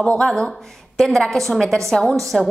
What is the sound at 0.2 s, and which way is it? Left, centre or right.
A woman's voice, centre.